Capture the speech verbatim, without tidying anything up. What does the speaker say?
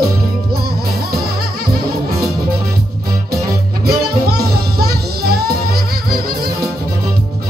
Looking glass. You don't wanna fight love.